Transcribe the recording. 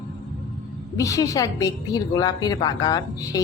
বিশেষ এক ব্যক্তির গোলাপের বাগান, সেই।